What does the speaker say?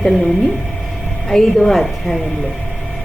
లోని 5వ అధ్యాయంలో.